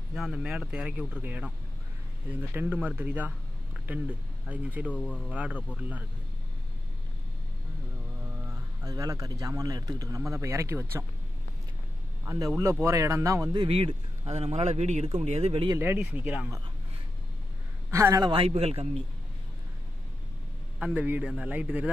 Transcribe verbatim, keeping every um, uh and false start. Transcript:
இதான் அந்த மேடத்தை இறக்கி விட்ருக்க இடம். இது இங்கே டென்ட்டு மாதிரி தெரியுதா? ஒரு டென்ட்டு. அது இங்கே சைடு விளாடுற பொருள்லாம் இருக்குது. அது வேலைக்காரி ஜாமான்லாம் எடுத்துக்கிட்டு இருக்கு. நம்ம தான் இப்போ இறக்கி வச்சோம். அந்த உள்ளே போகிற இடம் தான் வந்து வீடு. அதை நம்மளால் வீடு எடுக்க முடியாது. வெளியே லேடிஸ் நிற்கிறாங்க, அதனால் வாய்ப்புகள் கம்மி. அந்த வீடு அந்த லைட்டு தெரியுதா?